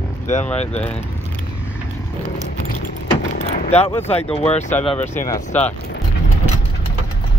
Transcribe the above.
Them right there. That was like the worst I've ever seen us stuck.